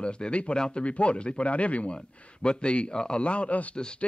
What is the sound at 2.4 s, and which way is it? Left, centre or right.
Speech, left.